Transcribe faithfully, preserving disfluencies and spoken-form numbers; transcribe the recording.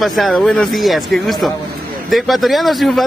Pasado, buenos días, qué gusto. De Ecuatorianos Triunfadores.